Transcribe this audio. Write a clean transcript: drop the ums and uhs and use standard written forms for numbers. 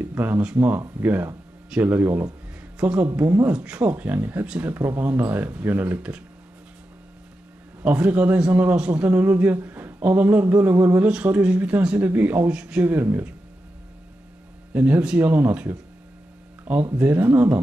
Dayanışma göya şeyleri olur. Fakat bunlar çok, yani hepsi de propagandaya yöneliktir. Afrika'da insanlar açlıktan ölür diye adamlar böyle velvele çıkarıyor. Hiçbir tanesi de bir avuç bir şey vermiyor. Yani hepsi yalan atıyor. Veren adam.